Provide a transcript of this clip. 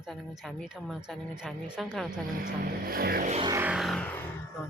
saraṇaṃ gacchāmi. Dhammaṃ saraṇaṃ gacchāmi. Saṅghaṃ saraṇaṃ gacchāmi. นอน